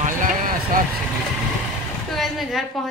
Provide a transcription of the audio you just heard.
ठीक है। तो गाइस मैं घर पहुँच।